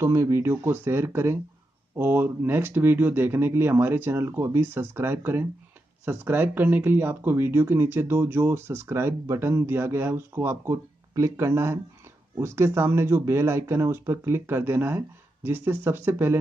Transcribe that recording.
में वीडियो को शेयर करें और नेक्स्ट वीडियो देखने के लिए हमारे चैनल को अभी सब्सक्राइब करें। सब्सक्राइब करने के लिए आपको वीडियो के नीचे दो जो सब्सक्राइब बटन दिया गया है उसको आपको क्लिक करना है। उसके सामने जो बेल आइकन है उस पर क्लिक कर देना है, जिससे सबसे पहले।